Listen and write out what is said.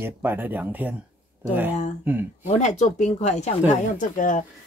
也摆了2天，对不对？对啊，我们还做冰块，像我们用这个。